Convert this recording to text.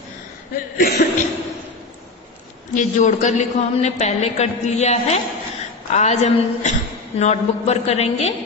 ये जोड़कर लिखो हमने पहले कर लिया है, आज हम नोटबुक पर करेंगे।